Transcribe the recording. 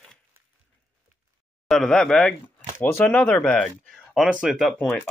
Out of that bag was another bag. Honestly, at that point,